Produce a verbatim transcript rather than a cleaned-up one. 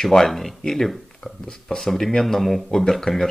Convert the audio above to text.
Или, как бы по-современному, оберкамергер.